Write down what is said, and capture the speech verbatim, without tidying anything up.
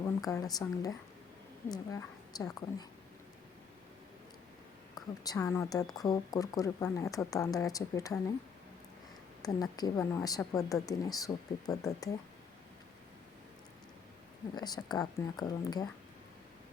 काढा चांगल्या बघा चाकूने. खूप छान होतात, खूप कुरकुरीपणा येतो तांदळाच्या पिठाने. तर नक्की बनवा अशा पद्धतीने, सोपी पद्धत आहे. अशा कापण्या करून घ्या.